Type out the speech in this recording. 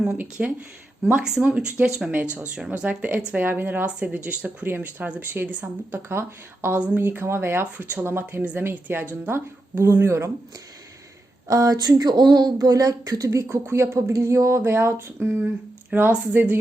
2, maksimum 3 geçmemeye çalışıyorum. Özellikle et veya beni rahatsız edici işte kuru yemiş tarzı bir şey yediysem mutlaka ağzımı yıkama veya fırçalama, temizleme ihtiyacında bulunuyorum. Çünkü o böyle kötü bir koku yapabiliyor veya rahatsız ediyor.